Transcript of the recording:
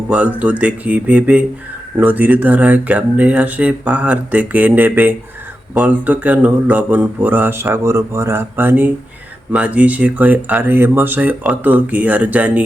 বলতো দেখি ভেবে, নদীর ধারায় কেমনে আসে পাহাড় থেকে নেবে? বলতো কেন লবণ পোড়া সাগর ভরা পানি? মাঝি সে কয়, আরে মশাই, অত কি আর জানি।